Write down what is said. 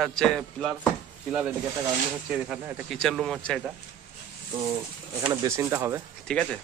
হচ্ছে পিলার, এদিকে একটা গার্ডেন হচ্ছে, এখানে একটা কিচেন রুম হচ্ছে এটা। তো এখানে বেসিনটা হবে, ঠিক আছে।